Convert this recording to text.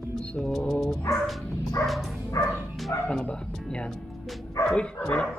So, paano ba? Yan. Uy, wala.